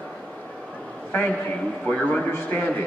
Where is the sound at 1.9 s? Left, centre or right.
Centre.